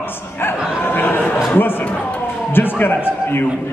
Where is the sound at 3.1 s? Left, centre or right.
Left.